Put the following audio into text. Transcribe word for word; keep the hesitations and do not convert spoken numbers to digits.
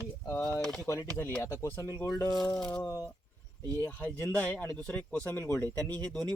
अ, याची क्वालिटी झाली आहे. आता कोसामिल गोल्ड हा जिंदा आहे आणि दुसरं एक कोसामिल गोल्ड आहे. त्यांनी हे दोन्ही.